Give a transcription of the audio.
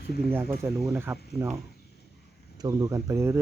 คลิปวิญญาณก็จะรู้นะครับพี่น้อง ชมดูกันไปเรื่อยๆ